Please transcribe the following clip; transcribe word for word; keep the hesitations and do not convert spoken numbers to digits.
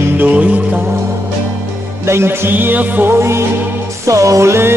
Đôi ta đành chia phôi sầu lên.